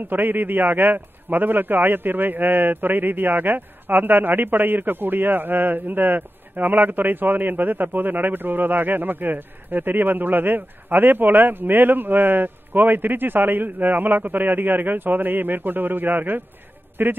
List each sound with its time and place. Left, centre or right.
0.1 s a man's voice: right